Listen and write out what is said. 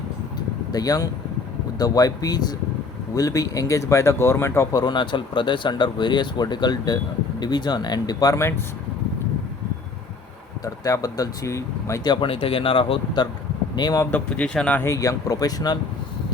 The YPs will be engaged by the Government of Arunachal Pradesh under various vertical division and departments. तर त्याबद्दलची माहिती आपण इथे घेणार आहोत. तर name of the position आहे young professional.